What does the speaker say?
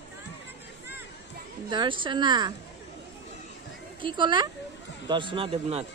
দৰ্শনা কি ক'লে? দৰ্শনা দেৱনাথ।